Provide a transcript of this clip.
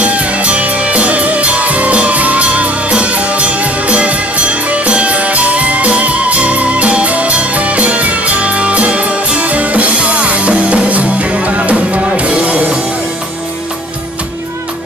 Forget about tomorrow.